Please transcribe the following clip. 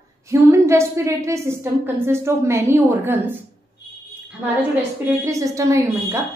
Human respiratory system consist of many organs. हमारा जो respiratory system है ह्यूमन का,